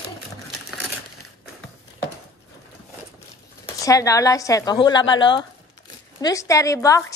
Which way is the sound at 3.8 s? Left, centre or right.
Centre.